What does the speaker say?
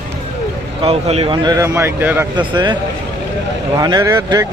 কাউখালী ভান্ডারের মাইক দিয়ে রাখতেছে। ভান্ডারের ডেক।